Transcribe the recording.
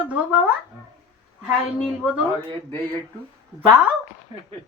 ধো বাবা। হ্যাঁ, নীল বোধ। আর এর দেই একটু। দাও।